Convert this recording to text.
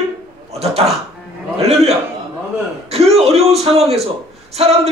얻었더라. 할렐루야. 그 어려운 상황에서 사람들.